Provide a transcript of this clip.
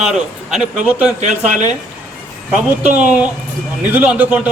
అని ప్రభుత్వం తేల్చాలి. ప్రభుత్వం నిధులు అందుకుంటూ.